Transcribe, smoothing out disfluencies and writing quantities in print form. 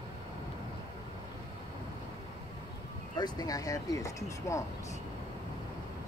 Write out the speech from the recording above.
First thing I have here is two swans.